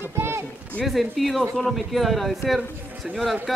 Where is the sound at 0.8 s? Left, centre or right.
Centre.